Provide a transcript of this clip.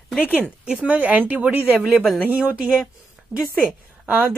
लेकिन इसमें antibodies available नहीं होती है, जिससे जो